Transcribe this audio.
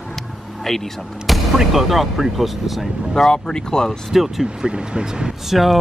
80 something. Pretty close. They're all pretty close to the same price. They're all pretty close. Still too freaking expensive. So